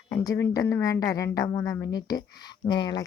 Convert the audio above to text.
5 മിനിറ്റൊന്നും വേണ്ട, 2-3 മിനിറ്റ് ഇങ്ങനെ ഇളക്കി.